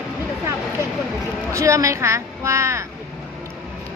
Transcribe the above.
มีแต่20%คนบ่กินงัว เชื่อไหมคะว่า